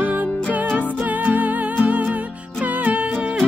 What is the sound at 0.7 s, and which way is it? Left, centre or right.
Music, right.